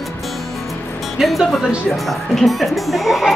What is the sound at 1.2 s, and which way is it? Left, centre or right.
Speech, centre.